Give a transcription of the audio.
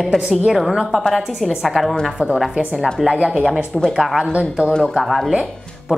Persiguieron unos paparachis y les sacaron unas fotografías en la playa, que ya me estuve cagando en todo lo cagable.